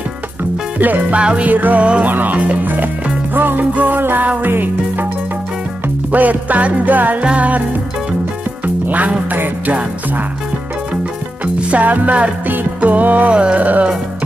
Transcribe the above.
Lek Pawiro. Ngono. Ronggolawe. Wetan dalan. Lantai dansa. Samar tiba.